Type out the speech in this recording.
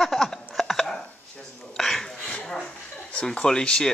Some quality shit.